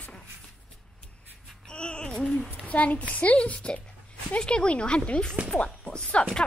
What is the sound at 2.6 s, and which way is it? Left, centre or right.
A woman's voice, left.